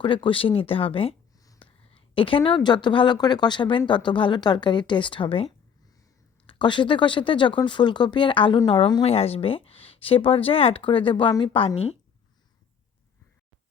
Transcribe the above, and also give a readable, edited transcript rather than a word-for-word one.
করে কষিয়ে নিতে হবে। এখানেও যত ভালো করে কষাবেন তত ভালো তরকারির টেস্ট হবে। কষাতে কষাতে যখন ফুলকপি আর আলু নরম হয়ে আসবে সে পর্যায়ে অ্যাড করে দেব আমি পানি।